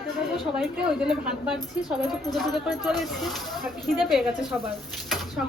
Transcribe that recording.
দেবো সবাইকে, ওই জন্য ভাত বাড়ছি। সবাই তো পুজো টুজো করে চলে এসেছে, আর খিদে পেয়ে গেছে সবার।